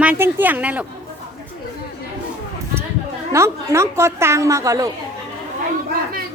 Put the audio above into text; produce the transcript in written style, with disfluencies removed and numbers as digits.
มาณเตี้ยงๆ นะลูก น้องโกตังมาก่อลูก